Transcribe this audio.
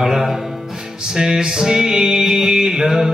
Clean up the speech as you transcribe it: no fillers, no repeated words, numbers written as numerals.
La Cécile.